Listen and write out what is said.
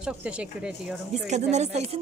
Çok teşekkür ediyorum. Biz kadınların sayısını